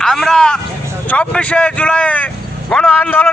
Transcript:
আমরা 24শে জুলাই গণ আন্দোলন।